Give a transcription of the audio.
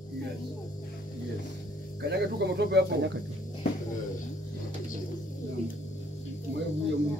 Yes. Yes. Kanyaga tu kwa matope hapo. Kanyaga tu. Mwewe.